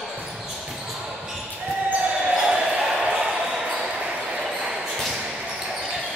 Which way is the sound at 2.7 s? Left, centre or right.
Centre.